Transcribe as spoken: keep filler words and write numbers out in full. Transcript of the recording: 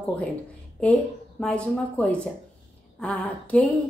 Correndo. E mais uma coisa, a quem